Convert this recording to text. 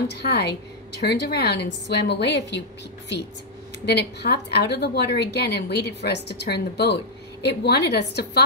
High, turned around and swam away a few feet. Then it popped out of the water again and waited for us to turn the boat. It wanted us to follow.